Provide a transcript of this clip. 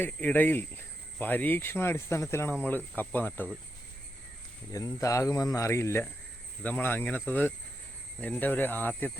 ഇടയിൽ പരീക്ഷണാടിസ്ഥാനത്തിലാണ് നമ്മൾ കപ്പ നട്ടത്. എന്താകുമെന്നറിയില്ല. ഇത് നമ്മൾ അങ്ങനത്തത് എന്റെ ഒരു ആദ്യത്തെ.